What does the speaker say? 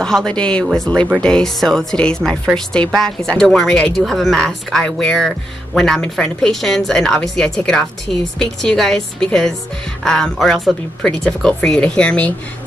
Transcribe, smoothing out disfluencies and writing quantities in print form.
The holiday was Labor Day, so today's my first day back. Don't worry, I do have a mask I wear when I'm in front of patients, and obviously I take it off to speak to you guys because or else it'll be pretty difficult for you to hear me.